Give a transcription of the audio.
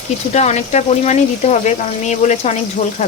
কিছুটা অনেকটা পরিমাণেই দিতে হবে, কারণ মেয়ে বলেছে অনেক ঝোল খাবে।